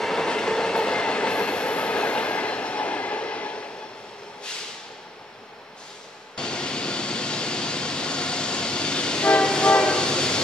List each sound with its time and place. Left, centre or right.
0.0 s train: centre; by 3.6 s left
6.3 s vehicle: left